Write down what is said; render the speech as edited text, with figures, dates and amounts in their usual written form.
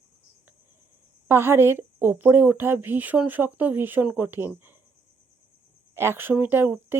পাহাড়ের ওপরে ওঠা ভীষণ শক্ত, ভীষণ কঠিন। 100 মিটার উঠতে।